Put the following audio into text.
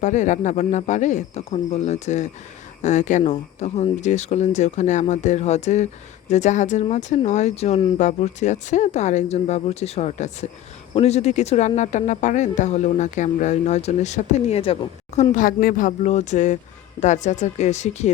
পারে, রান্না বান্না পারে? তখন বললো যে কেন? তখন জিজ্ঞেস করলেন যে ওখানে আমাদের হজের যে জাহাজের মাঝে 9 জন বাবুর্চি আছে, তো আরেকজন বাবুর্চি শর্ট আছে, উনি যদি কিছু রান্না টান্না পারেন তাহলে ওনাকে আমরা ওই 9 জনের সাথে নিয়ে যাব। তখন ভাগ্নে ভাবলো যে তার চাচাকে শিখিয়ে